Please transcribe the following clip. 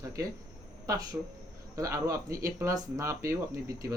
থাকে 500। তাহলে আরও আপনি A+ না পেয়েও আপনি বৃত্তি।